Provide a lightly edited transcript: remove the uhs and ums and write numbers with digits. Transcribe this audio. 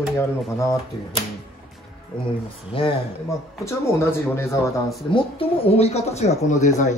にあるのかなっていうふうに思いますね。まあ、こちらも同じ米沢ダンスで最も多い形がこのデザイン。